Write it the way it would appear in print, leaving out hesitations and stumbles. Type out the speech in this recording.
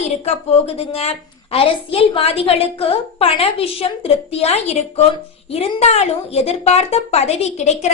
இருக்க போகுதுங்க. அரசியல்வாதிகளுக்கு பண விஷயம் திருப்தியா இருக்கும். இருந்தாலும் எதிர்பார்த்த பதவி கிடைக்கிற.